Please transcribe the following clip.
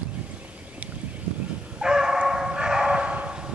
(no speech)